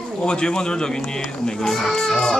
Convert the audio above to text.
我把肩膀这儿再给你那个一下。